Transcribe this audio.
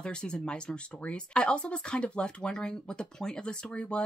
Other Susan Misner stories. I also was kind of left wondering what the point of the story was.